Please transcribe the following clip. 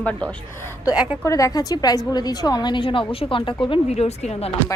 10। তো এক এক করে দেখাচ্ছি, প্রাইস বলে দিচ্ছি। অনলাইনের জন্য অবশ্যই কন্ট্যাক্ট করবেন ভিডিওর স্ক্রিনে দেওয়া নাম্বার।